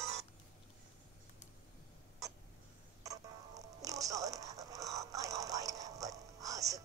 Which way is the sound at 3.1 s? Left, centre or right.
Centre.